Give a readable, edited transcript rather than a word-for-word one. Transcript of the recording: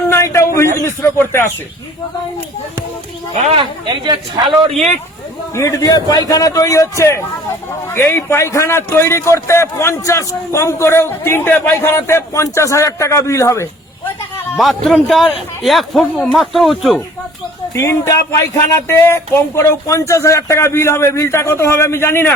অন্যায়টা অভিজিৎ মিশ্র করতে আসে। হ্যাঁ, এই যে ছালোর ইট, ইট দিয়ে পায়খানা তৈরি হচ্ছে। এই পায়খানা তৈরি করতে 50 কম করে তিনটে পায়খানাতে 50,000 টাকা বিল হবে। বাথরুমটা 1 ফুট মাত্র উঁচু। তিনটা পায়খানাতে কম করেও 50,000 টাকা বিল হবে। বিলটা কত হবে আমি জানি না।